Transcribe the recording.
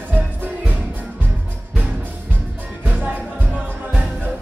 Because I come from a land of